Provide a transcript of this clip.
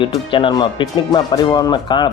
YouTube ચેનલમાં. પિકનિકમાં પરિવહનમાં કાળ.